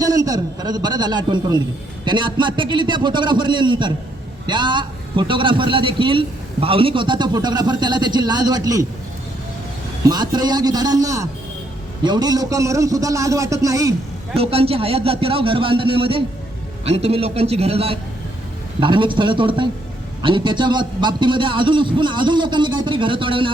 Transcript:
त्याच्यानंतर खरंच बरं झालं आठवण करून दिली. त्याने आत्महत्या केली त्या फोटोग्राफरने. नंतर त्या फोटोग्राफरला देखील भावनिक होता तो फोटोग्राफर, त्याला त्याची लाज वाटली. मात्र या गिधाडांना एवढी लोक मरून सुद्धा लाज वाटत नाही. लोकांची हयात जाते राव घर बांधण्यामध्ये आणि तुम्ही लोकांची घरं धार्मिक स्थळं तोडताय आणि त्याच्या बाबतीमध्ये अजून उसपून अजून लोकांनी काहीतरी घरं तोडावी.